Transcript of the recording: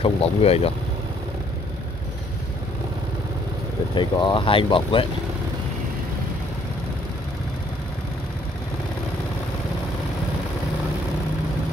Không bóng người rồi. Thấy có hai anh bảo vệ.